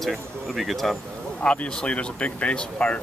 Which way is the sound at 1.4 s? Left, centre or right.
Left.